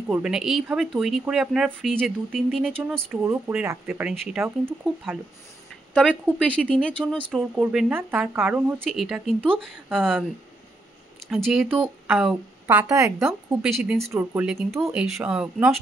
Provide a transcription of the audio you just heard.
করবে না। এইভাবে তৈরি করে আপনারা ফ্রিজে 2-3 দিনের জন্য স্টোরও করে রাখতে পারেন, সেটাও কিন্তু খুব ভালো। তবে খুব বেশি দিনের জন্য স্টোর করবেন না, তার কারণ হচ্ছে এটা কিন্তু যেহেতু পাতা একদম খুব বেশি দিন স্টোর করলে কিন্তু এই নষ্ট।